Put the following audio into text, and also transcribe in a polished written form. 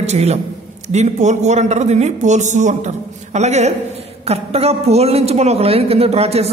చేయలేం. దీన్ని pole core అంటారు, దీన్ని పోల్స్ అంటారు. అలాగే కరెక్ట్గా పోల్ నుంచి మనం ఒక లైన్ కింద డ్రా చేసే.